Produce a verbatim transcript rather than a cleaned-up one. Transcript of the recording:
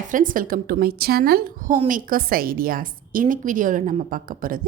Friends, welcome to my channel Home Makers Ideas. இன்றைக்கி வீடியோவில் நம்ம பார்க்க போகிறது.